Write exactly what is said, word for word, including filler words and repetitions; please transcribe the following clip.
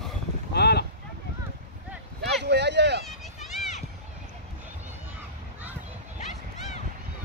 Voilà. Bien joué ailleurs.